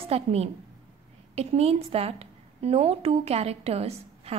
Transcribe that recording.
Does that mean? It means that no two characters have